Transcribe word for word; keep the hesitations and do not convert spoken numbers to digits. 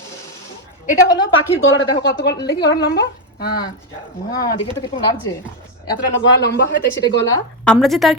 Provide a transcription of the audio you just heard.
এটা হলো পাখির গলাটা, দেখো কত গলা, দেখি গলা লম্বা। হ্যাঁ হ্যাঁ, দেখে তো কিরকম লাগছে। এতটা গলা লম্বা হয়, তাই সেটা গলা। আমরা যে তার।